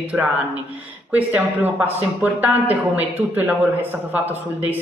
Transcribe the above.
Anni. Questo è un primo passo importante, come tutto il lavoro che è stato fatto sul day.